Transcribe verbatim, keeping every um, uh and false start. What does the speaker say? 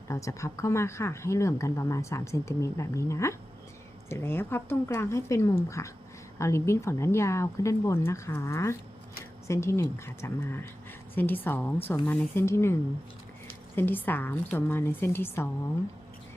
เราจะพับเข้ามาค่ะ ให้เหลื่อมกันประมาณสามเซนติเมตรแบบนี้นะ เสร็จแล้วพับตรงกลางให้เป็นมุมค่ะ เอาริบบิ้นฝั่งด้านยาวขึ้นด้านบนนะคะ เส้นที่หนึ่งค่ะจะมา เส้นที่สองสวมมาในเส้นที่หนึ่ง เส้นที่สามสวมมาในเส้นที่สอง